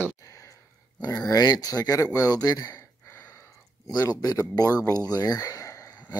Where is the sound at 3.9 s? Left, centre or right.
Left.